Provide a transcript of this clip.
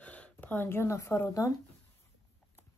50 нафар одам.